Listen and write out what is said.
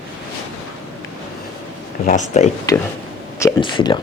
রাস্তা একটু জ্যাম ছিল।